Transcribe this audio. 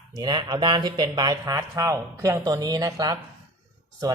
นี่นะเอาด้านที่เป็นบายพาสเข้าเครื่องตัวนี้นะครับ ส่วน